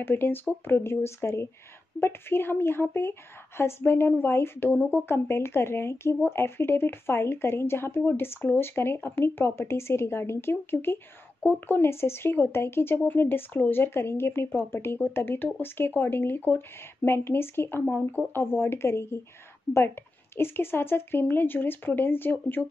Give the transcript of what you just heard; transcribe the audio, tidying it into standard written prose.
Evidence को produce करे। But फिर हम यहाँ पे husband and wife दोनों को कंपेल कर रहे हैं कि वो एफिडेविट फाइल करें जहाँ पे वो डिस्क्लोज करें अपनी प्रॉपर्टी से रिगार्डिंग। क्यों? क्योंकि कोर्ट को नेसेसरी होता है कि जब वो अपने डिस्क्लोजर करेंगे अपनी प्रॉपर्टी को, तभी तो उसके accordingly court maintenance की अमाउंट को अवॉर्ड करेगी। बट इसके साथ साथ क्रिमिनल जूरिस्प्रूडेंस जो